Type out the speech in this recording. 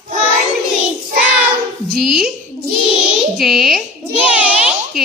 Fun with sound. G. G. J. J.